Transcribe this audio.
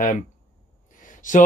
So